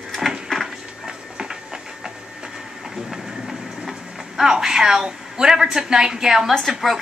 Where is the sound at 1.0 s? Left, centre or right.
Centre.